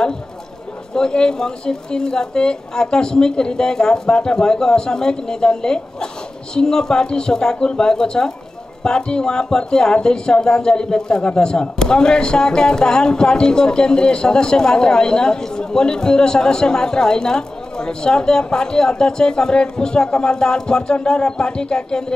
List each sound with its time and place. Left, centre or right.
0.9 s a man's voice: centre